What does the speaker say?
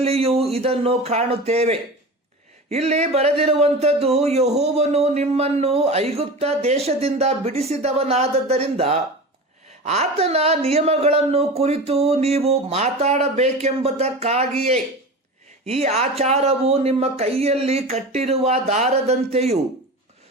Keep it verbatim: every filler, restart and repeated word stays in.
ಇದನ್ನು ಕಾಣುತ್ತೇವೆ. ಇಲ್ಲಿ ಬರೆದಿರುವಂಥದ್ದು, ಯೆಹೋವನು ನಿಮ್ಮನ್ನು ಐಗುಪ್ತ ದೇಶದಿಂದ ಬಿಡಿಸಿದವನಾದದ್ದರಿಂದ ಆತನ ನಿಯಮಗಳನ್ನು ಕುರಿತು ನೀವು ಮಾತಾಡಬೇಕೆಂಬುದಕ್ಕಾಗಿಯೇ ಈ ಆಚಾರವು ನಿಮ್ಮ ಕೈಯಲ್ಲಿ ಕಟ್ಟಿರುವ ದಾರದಂತೆಯೂ.